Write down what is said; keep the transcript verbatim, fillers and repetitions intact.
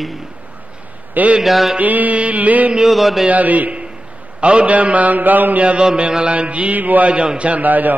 ဧတံဤလေးမျိုးသောတရားသည် ဩတ္တမံကောင်းမြတ်သောမင်္ဂလံကြီးပွားကြောင့်ချမ်းသာကြောင့်။